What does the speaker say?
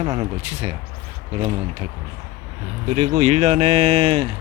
하는 걸 치세요. 그러면 될 겁니다. 그리고 1년에